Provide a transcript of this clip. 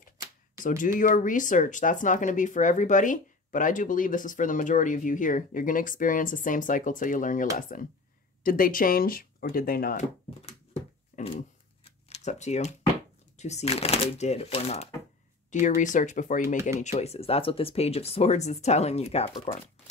So do your research. That's not going to be for everybody, but I do believe this is for the majority of you here. You're going to experience the same cycle till you learn your lesson. Did they change or did they not? And it's up to you to see if they did or not. Do your research before you make any choices. That's what this Page of Swords is telling you, Capricorn.